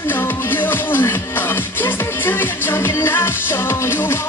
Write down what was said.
Know you. Kiss me till you're drunk and I'll show you.